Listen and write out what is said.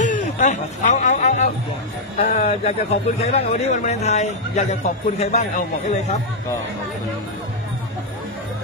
เอา อยากจะขอบคุณใครบ้างวันนี้วันวาเลนไทน์อยากจะขอบคุณใครบ้างเอาบอกได้เลยครับ ก็ขอบคุณ